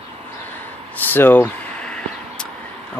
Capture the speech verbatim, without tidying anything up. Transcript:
So.